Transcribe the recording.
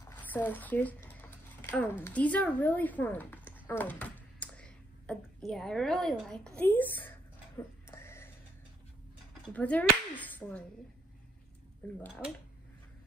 So here's, these are really fun. Yeah, I really like these, but they're really slimy and loud.